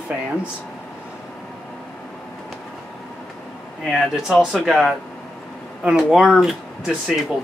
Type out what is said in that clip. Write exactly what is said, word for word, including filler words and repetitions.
Fans. And it's also got an alarm disabled.